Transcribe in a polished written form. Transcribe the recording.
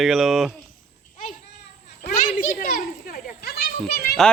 গেল।